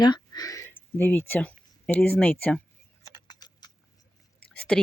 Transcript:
Дивіться, різниця.